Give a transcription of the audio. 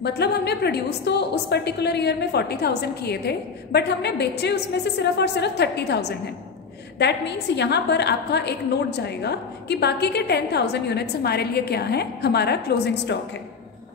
मतलब हमने प्रोड्यूस तो उस पर्टिकुलर ईयर में 40,000 किए थे, बट हमने बेचे उसमें से सिर्फ और सिर्फ 30,000 है। That means यहाँ पर आपका एक नोट जाएगा कि बाकी के 10,000 यूनिट्स हमारे लिए क्या है, हमारा क्लोजिंग स्टॉक है।